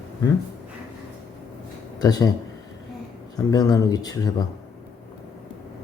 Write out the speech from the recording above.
응? 다시 300 나누기 7 해봐.